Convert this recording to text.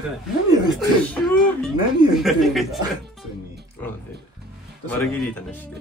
何を言ってる。何を言ってるんだ。普通に。マルゲリータなしで。